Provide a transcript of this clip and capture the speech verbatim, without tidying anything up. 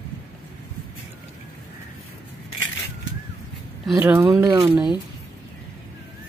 రౌండ్గా ఉన్నాయి.